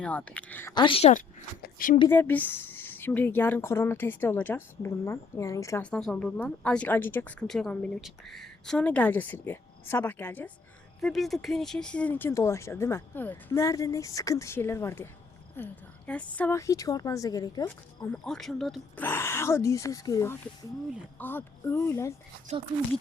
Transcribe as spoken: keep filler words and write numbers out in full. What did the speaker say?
Abi. Arkadaşlar, şimdi bir de biz şimdi yarın korona testi olacağız bundan. Yani ilk sonra bundan. Azıcık acıyacak, sıkıntı yok ama benim için. Sonra geleceğiz Silvi'ye. Sabah geleceğiz. Ve biz de köyün için sizin için dolaşacağız, değil mi? Evet. Nerede ne sıkıntı şeyler var diye. Evet abi. Yani sabah hiç korkmanıza gerek yok. Ama akşam da diye ses geliyor. Abi öğlen, abi öğlen sakın git.